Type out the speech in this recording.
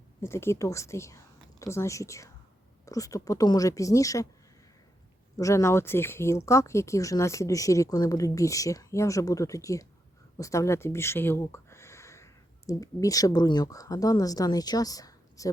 Не такий товстий. То значить, просто потім уже пізніше, вже на оцих гілках, які вже на слідуючий рік вони будуть більші, я вже буду тоді оставляти більше гілок, більше бруньок. А на даний час це.